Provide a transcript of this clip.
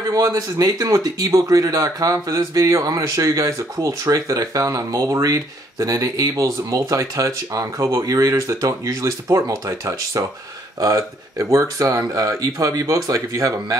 Everyone, this is Nathan with the ebookreader.com. For this video, I'm going to show you guys a cool trick that I found on MobileRead that enables multi-touch on Kobo e-readers that don't usually support multi-touch. So it works on EPUB ebooks, like if you have a